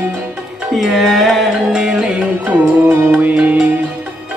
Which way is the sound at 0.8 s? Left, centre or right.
Centre.